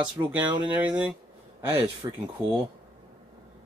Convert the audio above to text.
Hospital gown and everything. That is freaking cool.